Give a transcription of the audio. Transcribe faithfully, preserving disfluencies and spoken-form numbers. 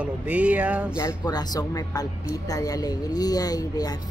Los días. Ya el corazón me palpita de alegría y de